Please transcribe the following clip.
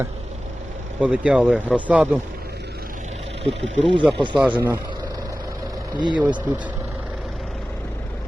Повитягли розсаду. Тут кукуруза посаджена. І ось тут.